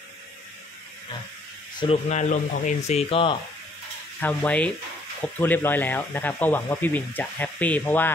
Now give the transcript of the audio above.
สรุปงานลมของ NC ก็ ทำไว้ครบถ้วนเรียบร้อยแล้วนะครับ ก็หวังว่าพี่วินจะ happy เพราะว่า